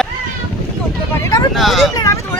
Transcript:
করতে পারি। এটা আমার বৌদি প্লেট, আমি ধরে।